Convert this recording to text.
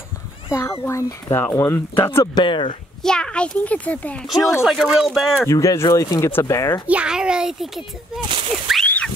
That one. That one? That's a bear. Yeah, I think it's a bear. She looks like a real bear. You guys really think it's a bear? Yeah, I really think it's a bear.